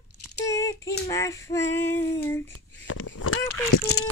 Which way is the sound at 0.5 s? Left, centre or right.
Centre.